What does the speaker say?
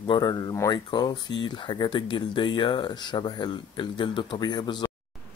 المايكا، في الحاجات الجلدية شبه الجلد الطبيعي بالظبط.